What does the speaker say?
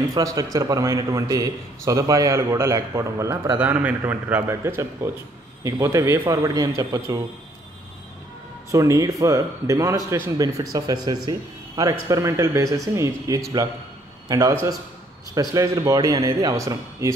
Infrastructure పరమైనటువంటి సదుపాయాలు కూడా లేకపోవడం వల్ల ప్రధానమైనటువంటి డ్రాబ్యాక్గా చెప్పుకోవచ్చు. ఇకపోతే వే ఫార్వర్డ్గా ఏం చెప్పొచ్చు? So need for demonstration benefits of SSC or experimental basis in each block and also specialized body అనేది అవసరం. ఈ